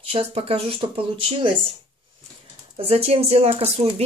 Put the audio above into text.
Сейчас покажу, что получилось. Затем взяла косую.